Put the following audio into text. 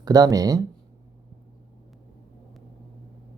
그 다음에.